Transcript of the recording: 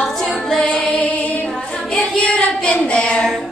To blame. If you'd have been there.